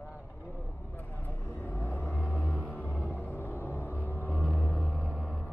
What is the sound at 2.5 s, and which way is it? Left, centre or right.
Music, left.